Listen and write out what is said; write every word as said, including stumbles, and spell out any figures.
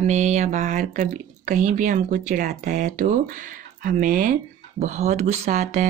में या बाहर कभी कहीं भी हमको चिढ़ाता है तो हमें बहुत गुस्सा आता है।